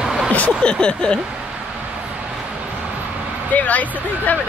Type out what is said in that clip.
David, I used to think that.